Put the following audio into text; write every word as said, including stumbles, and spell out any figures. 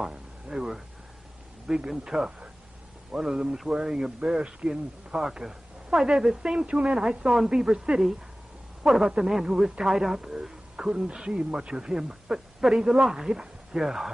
They were big and tough. One of them's wearing a bearskin parka. Why, they're the same two men I saw in Beaver City. What about the man who was tied up? Uh, couldn't see much of him. But but he's alive. Yeah,